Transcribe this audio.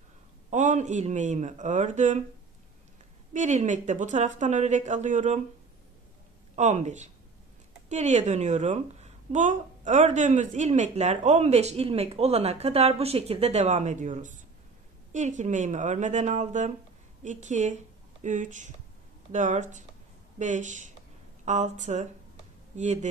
10 ilmeğimi ördüm. Bir ilmek de bu taraftan örerek alıyorum. 11. Geriye dönüyorum. Bu ördüğümüz ilmekler 15 ilmek olana kadar bu şekilde devam ediyoruz. İlk ilmeğimi örmeden aldım. 2, 3, 4, 5, 6, 7,